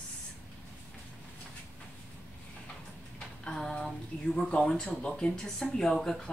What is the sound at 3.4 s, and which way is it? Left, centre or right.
Speech, centre.